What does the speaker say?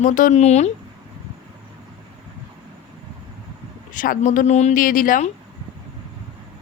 মতো নুন, স্বাদ মতো নুন দিয়ে দিলাম।